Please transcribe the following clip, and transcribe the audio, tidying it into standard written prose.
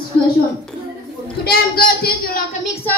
Situation. Today I'm going to teach you like a mix.